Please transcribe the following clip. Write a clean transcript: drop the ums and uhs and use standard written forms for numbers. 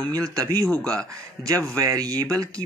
तभी होगा जब वेरिएबल की।